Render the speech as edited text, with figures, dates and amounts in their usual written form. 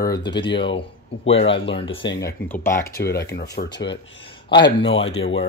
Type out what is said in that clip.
The video where I learned a thing, I can go back to it, I can refer to it. I have no idea where.